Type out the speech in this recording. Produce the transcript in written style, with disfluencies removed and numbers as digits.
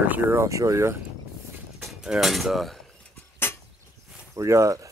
Here, I'll show you. And we got